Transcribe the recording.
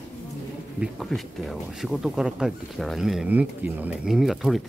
びっくりしたよ。仕事から帰ってきたらね、ミッキーのね、耳が取れて。